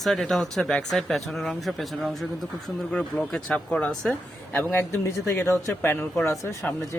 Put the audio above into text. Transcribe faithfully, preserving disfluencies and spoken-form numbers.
Side, এটা হচ্ছে back side, পেছনের অংশ। পেছনের অংশ কিন্তু খুব সুন্দর করে ব্লকের ছাপ করা আছে এবং একদম নিচে থেকে এটা হচ্ছে প্যানেল করা আছে। সামনে যে।